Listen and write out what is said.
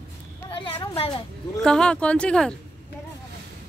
मैं घर जा रहा हूँ, बाय बाय। कहाँ, कौन से घर?